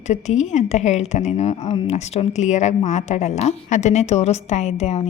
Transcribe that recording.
ತಿ ಅಂತ ಹೇಳ್ತಾನೇನೋ, ಅಷ್ಟೊಂದು ಕ್ಲಿಯರಾಗಿ ಮಾತಾಡಲ್ಲ. ಅದನ್ನೇ ತೋರಿಸ್ತಾ ಇದ್ದೆ ಅವನಿಗೆ.